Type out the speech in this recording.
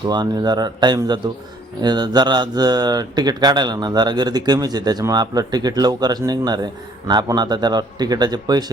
आणि जरा टाईम जातो. जरा आज तिकीट काढायला ना जरा गर्दी कमीच आहे, त्याच्यामुळे आपलं तिकीट लवकरच निघणार आहे. आणि आपण आता त्याला तिकिटाचे पैसे.